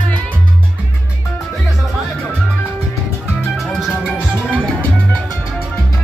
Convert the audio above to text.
Dígaselo, maestro. Con sabrosura.